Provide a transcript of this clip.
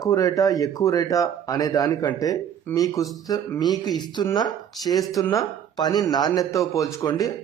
తక్కువ రేటా ఎక్కువ రేటా అనే దానికంటే మీకు ఇస్తున్న చేస్తున్న పని నాణ్యతతో పోల్చుకోండి.